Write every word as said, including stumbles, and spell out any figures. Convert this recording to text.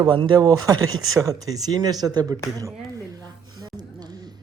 ಒಂದೇ ಓವರಿಗೆ ಸೋತ್ವಿ. ಸೀನಿಯರ್ಸ್ ಜೊತೆ ಬಿಟ್ಟಿದ್ರು. ಹೇಳಲಿಲ್ವಾ?